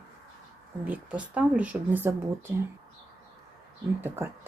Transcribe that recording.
У бік поставлю, щоб не забути. Ось така.